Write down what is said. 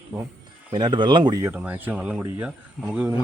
അപ്പോൾ മെയിനായിട്ട് വെള്ളം കുടിക്കുക കേട്ടോ, മാക്സിമം വെള്ളം കുടിക്കുക. നമുക്ക്.